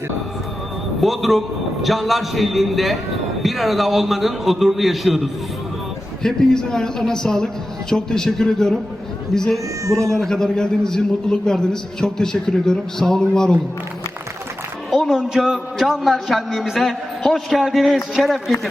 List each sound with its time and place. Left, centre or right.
1.0 s a man's voice: centre
6.2 s a man's voice: centre
9.8 s speech: right
10.2 s a man's voice: centre
14.8 s a sound: centre
15.2 s a man's voice: centre